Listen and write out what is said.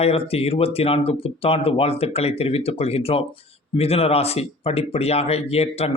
2024 புத்தாண்டு வாழ்த்துக்களை தெரிவித்துக் கொள்கின்றோம். மிதுன ராசி படிப்படியாக ஏற்றங்கள்.